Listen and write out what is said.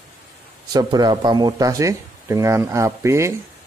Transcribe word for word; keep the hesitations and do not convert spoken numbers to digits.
Seberapa mudah sih dengan api.